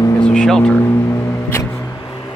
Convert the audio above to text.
Is a shelter.